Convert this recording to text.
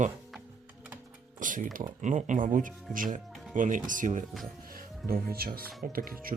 Світло. Ну, мабуть, вже вони сіли за довгий час. Отакий.